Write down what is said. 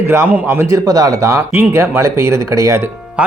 கிராமம் அமைஞ்சிருப்பதால தான் இங்க மழை பெய்யறது கிடையாது.